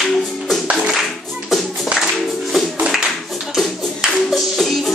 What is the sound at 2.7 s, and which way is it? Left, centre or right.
Clapping, centre.